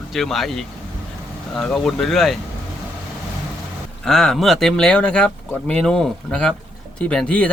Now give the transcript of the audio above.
เจอหมาอีก ก็วนไปเรื่อย เมื่อเต็มแล้วนะครับ กดเมนูนะครับ ที่แผนที่